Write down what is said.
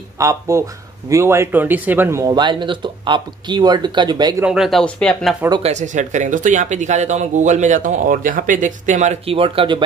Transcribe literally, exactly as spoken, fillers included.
आप Vivo Y twenty seven mobile में दोस्तों आप कीवर्ड का जो बैकग्राउंड रहता है उस पर अपना फोटो कैसे सेट करेंगे। दोस्तों यहाँ पे दिखा देता हूँ, मैं गूगल में जाता हूँ और जहाँ पे देख सकते हैं हमारा कीवर्ड का जो।